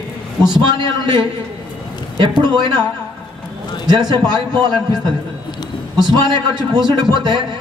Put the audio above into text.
ఉస్మానియా నుండి ఎప్పుడు పోయినా జరసేపు ఆగిపోవాలనిపిస్తుంది. ఉస్మానియాకి వచ్చి కూర్చుండిపోతే.